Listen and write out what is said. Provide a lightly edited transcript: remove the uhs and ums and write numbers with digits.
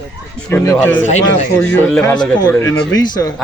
You need to apply for your passport and a visa.